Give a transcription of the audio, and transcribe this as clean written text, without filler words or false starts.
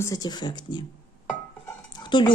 Досить ефектні. Хто